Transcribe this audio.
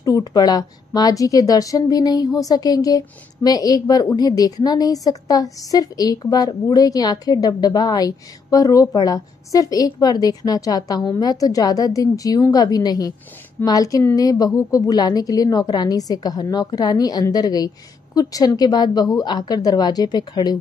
टूट पड़ा। माँ जी के दर्शन भी नहीं हो सकेंगे। मैं एक बार उन्हें देखना नहीं सकता, सिर्फ एक बार। बूढ़े की आंखें डबडबा आई, वह रो पड़ा। सिर्फ एक बार देखना चाहता हूँ, मैं तो ज्यादा दिन जीऊंगा भी नहीं। मालकिन ने बहू को बुलाने के लिए नौकरानी से कहा। नौकरानी अंदर गई। कुछ क्षण के बाद बहू आकर दरवाजे पे खड़ी।